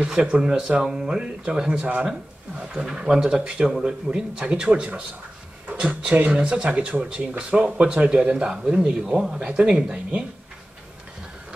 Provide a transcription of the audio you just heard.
주체적 불멸성을 행사하는 어떤 원자적 피조물인 자기 초월체로서 주체이면서 자기 초월체인 것으로 고찰되어야 된다. 뭐 이런 얘기고 아까 했던 얘기입니다, 이미.